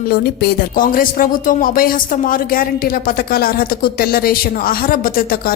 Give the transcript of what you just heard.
లోని పేదలు. కాంగ్రెస్ ప్రభుత్వం అభయహస్తం 6 గ్యారంటీల పథకాల అర్హతకు తెల్ల రేషన్, ఆహార భద్రత.